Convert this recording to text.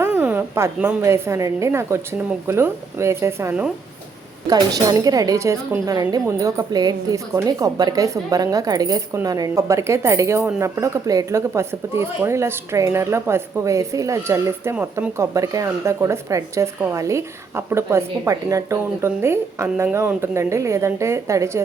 పద్మం వేసానండి. నాకు వచ్చిన ముగ్గులు వేసేసాను. కలశానికి రెడీ చేసుకుంటున్నానండి. ముందుగా ఒక ప్లేట్ తీసుకొని కొబ్బరికాయ శుభ్రంగా కడిగేసుకున్నానండి. కొబ్బరికాయ తడిగా ఉన్నప్పుడు ఒక ప్లేట్లోకి పసుపు తీసుకొని ఇలా స్ట్రైనర్లో పసుపు వేసి ఇలా జల్లిస్తే మొత్తం కొబ్బరికాయ అంతా కూడా స్ప్రెడ్ చేసుకోవాలి. అప్పుడు పసుపు పట్టినట్టు ఉంటుంది, అందంగా ఉంటుందండి. లేదంటే తడి.